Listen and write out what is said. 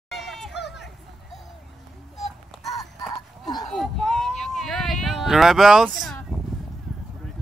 You all right, Bells?